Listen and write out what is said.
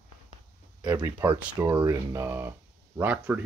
Every part store in Rockford.